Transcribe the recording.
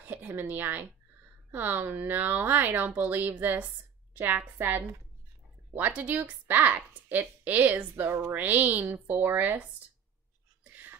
Hit him in the eye. "Oh no, I don't believe this," Jack said. "What did you expect? It is the rainforest."